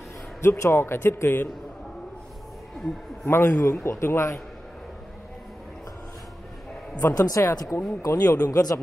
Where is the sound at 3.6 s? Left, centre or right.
Left.